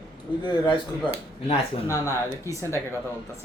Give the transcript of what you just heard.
ওই যে rice cooker. না, না, না, কিচেন র্যাকের কথা বলতেছে।